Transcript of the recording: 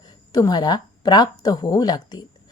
तुम्हाला प्राप्त होऊ लागतील.